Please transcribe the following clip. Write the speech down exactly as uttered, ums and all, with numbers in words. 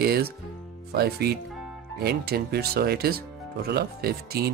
Is five feet and ten feet, so it is total of fifteen.